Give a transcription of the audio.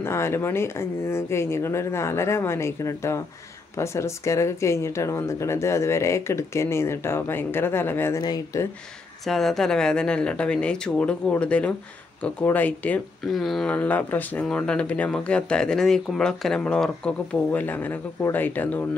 4 മണി കഴിഞ്ഞിരിക്കണ, ഒരു 4:30 ആവാനായിക്കണം കേട്ടോ. അപ്പോൾ അസർ നിസ്കാരമൊക്കെ കഴിഞ്ഞിട്ടാണ് വന്നിക്കണത്. അതുവരെ കിടക്കുക തന്നെയായിരുന്നു കേട്ടോ. ഭയങ്കര തലവേദനയായിട്ട്, സാധാ തലവേദന അല്ല കേട്ടോ. പിന്നെ ഈ ചൂട് കൂടുതലും ഒക്കെ കൂടായിട്ട് ഉള്ള പ്രശ്നം കൊണ്ടാണ്. പിന്നെ നമുക്ക് അത്താഴത്തിന് നീക്കുമ്പോഴൊക്കെ നമ്മൾ ഉറക്കമൊക്കെ പോവുമല്ലോ, അങ്ങനെയൊക്കെ കൂടായിട്ടാണ് തോന്നുന്നു.